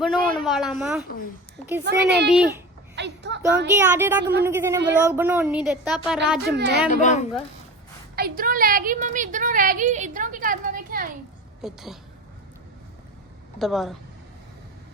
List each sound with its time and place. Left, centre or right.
0.0 s speech: centre
1.8 s speech: right
3.8 s a woman's voice: centre
6.4 s speech: right
6.9 s speech: left
8.1 s a woman's voice: right
11.6 s speech: centre
13.6 s speech: centre